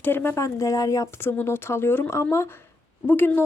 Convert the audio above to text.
Defterime ben neler yaptığımı not alıyorum ama bugün not